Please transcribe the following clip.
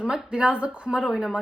Biraz da kumar oynamak.